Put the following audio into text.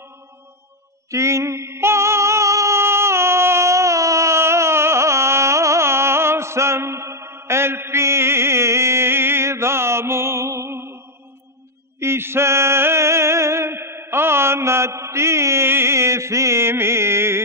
Την πάσαν ελπίδα μου εις σε ανατίθημι.